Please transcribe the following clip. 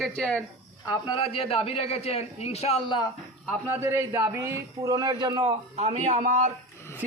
রেখেছেন, আপনারা যে দাবি রেখেছেন, ইনশাআল্লাহ আপনাদের এই দাবি পূরণের জন্য আমি আমার।